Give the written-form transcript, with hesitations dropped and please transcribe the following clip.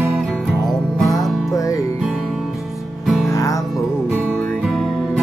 On my face, I'm over you.